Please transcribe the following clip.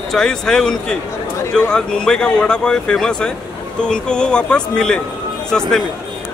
Choice है उनकी, जो आज मुंबई का वड़ा पाव फेमस है, तो उनको वो वापस मिले सस्ते में।